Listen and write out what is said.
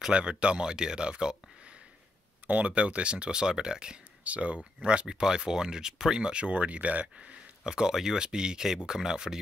Clever dumb idea that I've got. I want to build this into a Cyberdeck. So Raspberry Pi 400 is pretty much already there. I've got a USB cable coming out for the